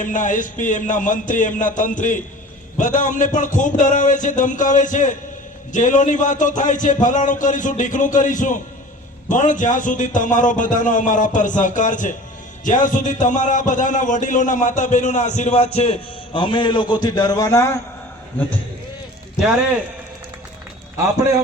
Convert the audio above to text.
એમના એસપી, એમના મંત્રી, એમના તંત્રી બધા અમને પણ ખૂબ ડરાવે છે, ધમકાવે છે, જેલોની વાતો થાય છે, ફલાણું કરીશું, ઢીકણું કરીશું. પણ જ્યાં સુધી તમારો બધાનો અમારા પર સહકાર છે, જ્યાં સુધી તમારા બધાના વડીલોના, માતા બહેનોના આશીર્વાદ છે, અમે એ લોકોથી ડરવાના નથી. ત્યારે આપણે.